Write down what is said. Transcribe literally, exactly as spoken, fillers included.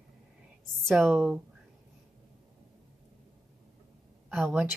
So uh, once you